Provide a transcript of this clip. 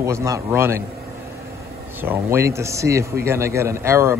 Was not running. So I'm waiting to see if we're going to get an error.